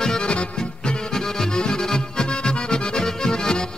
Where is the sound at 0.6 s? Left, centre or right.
Centre.